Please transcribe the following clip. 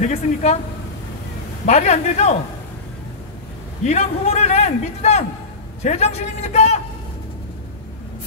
되겠습니까? 말이 안 되죠? 이런 후보를 낸 민주당 제정신입니까?